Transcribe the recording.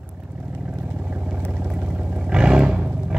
(no speech)